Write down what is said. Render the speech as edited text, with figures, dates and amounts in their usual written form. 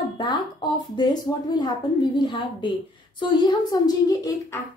Back of this what will happen, we will have day. So ये हम समझेंगे एक।